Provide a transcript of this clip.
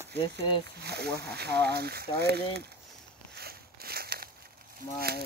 This is how I'm started my.